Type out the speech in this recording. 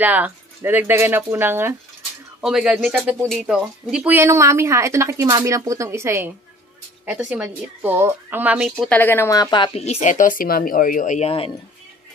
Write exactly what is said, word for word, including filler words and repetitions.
Dadagdagan na po ng... Oh my God, may tatlo po dito. Hindi po yan ng mami ha. Ito nakikimami lang po itong isa eh. Ito si maliit po. Ang mami po talaga ng mga puppy is ito si Mami Oreo. Ayan.